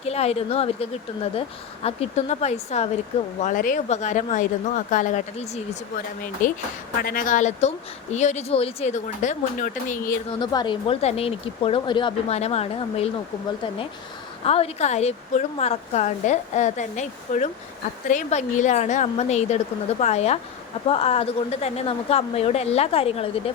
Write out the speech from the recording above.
ായിരുന്നു അവർക്ക് കിട്ടുന്നത്. ആ കിട്ടുന്ന പൈസ അവർക്ക് വളരെ ഉപകാരമായിരുന്നു ആ കാലഘട്ടത്തിൽ ജീവിച്ചു പോരാൻ വേണ്ടി. പഠനകാലത്തും ഈ ഒരു ജോലി ചെയ്തുകൊണ്ട് മുന്നോട്ട് നീങ്ങിയിരുന്നു എന്ന് പറയുമ്പോൾ തന്നെ എനിക്കിപ്പോഴും ഒരു അഭിമാനമാണ്. അമ്മയിൽ നോക്കുമ്പോൾ തന്നെ ആ ഒരു കാര്യം ഇപ്പോഴും മറക്കാണ്ട് തന്നെ ഇപ്പോഴും അത്രയും ഭംഗിയിലാണ് അമ്മ നെയ്തെടുക്കുന്നത് പായ. അപ്പോൾ അതുകൊണ്ട് തന്നെ നമുക്ക് അമ്മയോട് എല്ലാ കാര്യങ്ങളും ഇതിന്റെ.